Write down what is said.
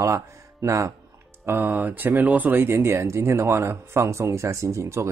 好了，那前面啰嗦了一点点，今天的话呢，放松一下心情，做个。